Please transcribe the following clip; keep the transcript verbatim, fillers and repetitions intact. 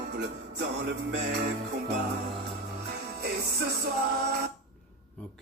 Dans le même combat. Et ce soir.